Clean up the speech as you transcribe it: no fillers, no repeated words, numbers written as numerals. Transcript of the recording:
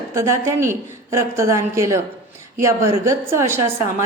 रक्तदात्यांनी रक्तदान केलं. या भरगच्च अशा सामाजिक.